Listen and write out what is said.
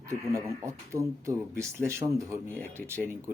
গুরুত্বপূর্ণ এবং অত্যন্ত বিশ্লেষণধর্মী একটি ট্রেনিং।